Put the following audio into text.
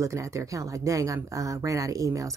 Looking at their account like, dang, I ran out of emails.